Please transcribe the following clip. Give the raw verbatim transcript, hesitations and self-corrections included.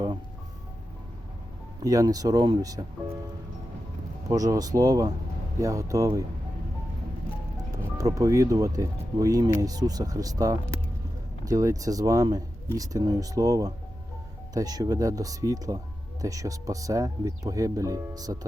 Я не соромлюся Божого Слова, я готовий проповідувати во ім'я Ісуса Христа, ділитися з вами істиною Слова, те, що веде до світла, те, що спасе від погибелі сатани.